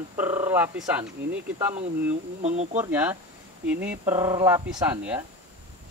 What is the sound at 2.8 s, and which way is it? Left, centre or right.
Speech, centre.